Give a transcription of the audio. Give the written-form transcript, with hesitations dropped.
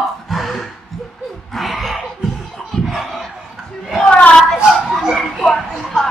Two more of it.